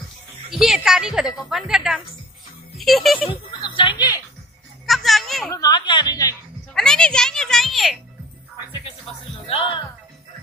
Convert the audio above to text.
ये तानी को देखो, बंदर डांस। कब जाएंगे? कब जाएंगे? हम लोग नहा के आए, नहीं जाएंगे। नहीं नहीं, जाएंगे जाएंगे। पैसे कैसे वसूल होगा?